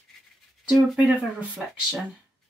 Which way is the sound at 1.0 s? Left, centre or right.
Centre.